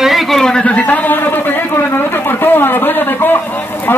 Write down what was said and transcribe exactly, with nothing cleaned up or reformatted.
Vehículos, necesitamos unos dos vehículos en el otro portón, a los dueños de co.